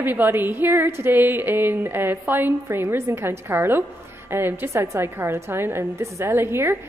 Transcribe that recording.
Everybody here today in Fine Framers in County Carlow, just outside Carlow Town, and this is Ella here.